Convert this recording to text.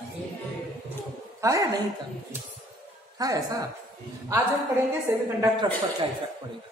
था या नहीं था? था ऐसा। आज हम पढ़ेंगे सेमीकंडक्टर्स पर क्या इफेक्ट पड़ेगा।